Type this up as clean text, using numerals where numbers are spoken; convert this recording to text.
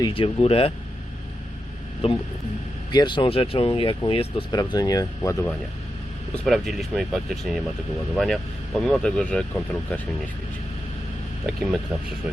Idzie w górę, to pierwszą rzeczą, jaką jest, to sprawdzenie ładowania. Bo sprawdziliśmy i faktycznie nie ma tego ładowania, pomimo tego, że kontrolka się nie świeci. Taki myk na przyszłość.